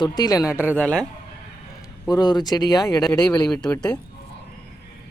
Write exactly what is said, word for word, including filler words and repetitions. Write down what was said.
தொட்டியில் நடுறதால ஒரு ஒரு செடியாக இட இடைவெளி விட்டு விட்டு.